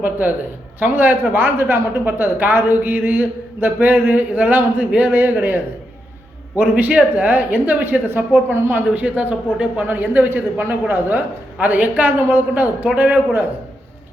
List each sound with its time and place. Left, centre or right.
0.0 s speech: right
8.9 s a man's voice: right
9.8 s a man's voice: right